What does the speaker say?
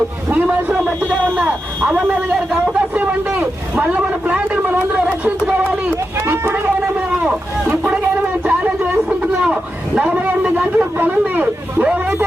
మీ మనుషుల మధ్యగా ఉన్న అమర్నాథ్ గారికి అవకాశం ఇవ్వండి. మళ్ళీ మన ప్లాంట్ మనం అందరూ రక్షించుకోవాలి. ఇప్పటికైనా మేము ఛాలెంజ్ వేసుకుంటున్నాం. 48 గంటలు పనుంది. ఏవైతే